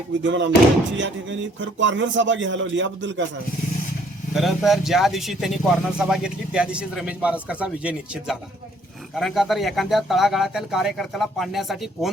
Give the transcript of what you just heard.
विद्यमान आमदारांची या ठिकाणी खरं कॉर्नर सभा घ्यायला लावली, याबद्दल काय सांगा? खरं तर ज्या दिवशी त्यांनी कॉर्नर सभा घेतली त्या दिवशीच रमेश बारसकरचा विजय निश्चित झाला. कारण का तर एखाद्या तळागाळातील कार्यकर्त्याला पाडण्यासाठी कोण